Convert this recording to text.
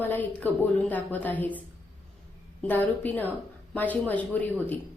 मला इतकं बोलून दाखवत आहेस? दारू पिणं माझी मजबुरी होती.